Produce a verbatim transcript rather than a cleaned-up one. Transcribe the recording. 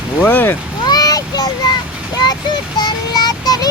Ouais. Ouais, que là, il y a tout la.